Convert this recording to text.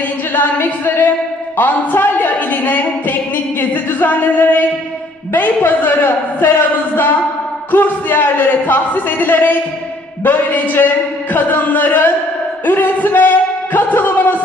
İncelenmek üzere Antalya iline teknik gezi düzenlenerek Beypazarı seramızda kursiyerlere tahsis edilerek böylece kadınların üretime katılımını